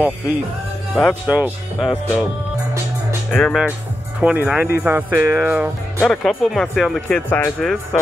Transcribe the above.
Feet. That's dope. That's dope. Air Max 2090s on sale. Got a couple of them on sale in the kid sizes. So.